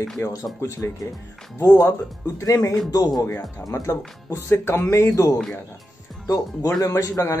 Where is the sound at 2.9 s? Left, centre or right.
Left.